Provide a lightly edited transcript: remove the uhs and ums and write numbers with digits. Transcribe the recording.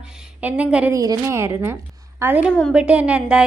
എന്നും കരുതി ഇരുന്നതായിരുന്നു. അതിന് മുമ്പിട്ട് തന്നെ എന്തായാലും.